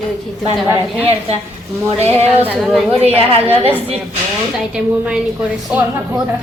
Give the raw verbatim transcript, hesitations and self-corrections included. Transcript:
বান্দারা খেয়ারতা মোরে সুগরিয়া হাজার। বহুত আইটেম মাইনি করেছি, বহুত।